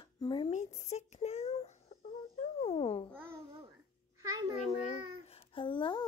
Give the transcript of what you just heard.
Mermaid's sick now? Oh no. Mama. Hi, Mama. Hello.